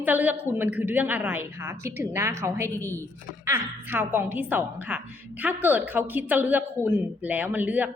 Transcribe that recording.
จะเลือกคุณมันคือเรื่องอะไรคะคิดถึงหน้าเขาให้ดีๆอ่ะชาวกองที่สองค่ะ ถ้าเกิดเขาคิดจะเลือกคุณแล้วมันเลือก